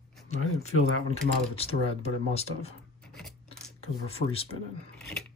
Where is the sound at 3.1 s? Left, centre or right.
Centre.